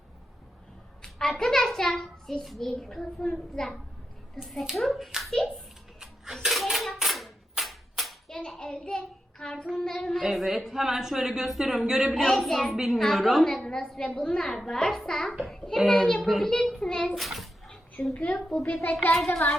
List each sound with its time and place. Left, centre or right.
1.0 s a child's voice: centre
6.4 s clapping: centre
8.3 s a child's voice: centre
10.2 s a woman's voice: centre
12.2 s a child's voice: centre
12.7 s a woman's voice: centre
13.2 s a child's voice: centre
17.2 s a child's voice: centre
18.1 s a woman's voice: left
19.1 s a child's voice: centre